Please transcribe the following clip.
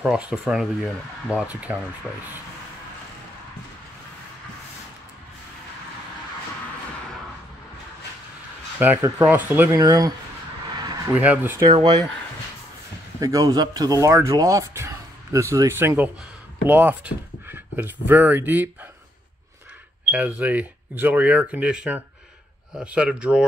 Across the front of the unit, lots of counter space. Back across the living room, we have the stairway that goes up to the large loft. This is a single loft. It's very deep, has a auxiliary air conditioner, a set of drawers.